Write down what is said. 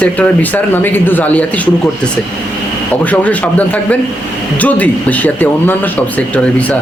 সেক্টরের ভিসার নামে কিন্তু জালিয়াতি শুরু করতেছে। অবশ্যই অবশ্যই সাবধান থাকবেন। যদি মালয়েশিয়াতে অন্যান্য সব সেক্টরের ভিসা।